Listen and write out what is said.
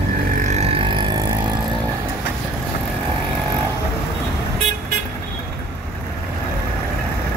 (no speech)